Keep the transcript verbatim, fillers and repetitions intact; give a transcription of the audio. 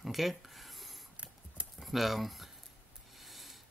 Okay. So.